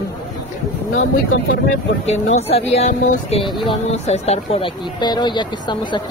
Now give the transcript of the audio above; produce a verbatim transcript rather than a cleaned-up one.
No muy conforme porque no sabíamos que íbamos a estar por aquí, pero ya que estamos aquí.